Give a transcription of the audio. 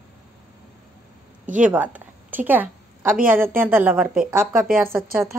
ये बात है, ठीक है। अभी आ जाते हैं the lover पे। आपका प्यार सच्चा था।